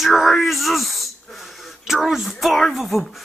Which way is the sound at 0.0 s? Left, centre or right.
Centre.